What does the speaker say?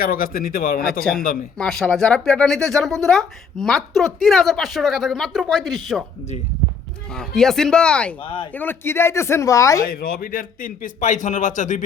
কারো কাছ থেকে নিতে পারবো না এত কম দামে। মাশাআল্লাহ, যারা পেয়ারটা নিতে চান বন্ধুরা, মাত্র 3500 টাকা থাকবে, মাত্র 3500। জি। ইয়াসিন ভাই, ভাই। এগুলো কি দেখাইতেছেন ভাই? ভাই, রবিডের 3 পিস পাইথনের বাচ্চা, 2।